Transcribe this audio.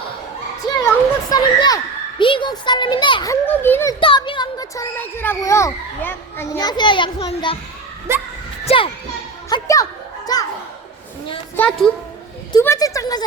제가 영국 사람인데 미국 사람인데 한국인을 더빙한 것처럼 해주라고요. 예, 안녕하세요, 양승아입니다. 네, 자, 합격. 자, 두 번째 참가자.